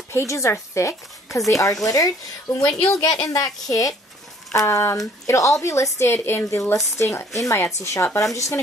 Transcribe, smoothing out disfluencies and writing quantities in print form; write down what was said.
Pages are thick because they are glittered. And what you'll get in that kit, it'll all be listed in the listing in my Etsy shop, but I'm just going to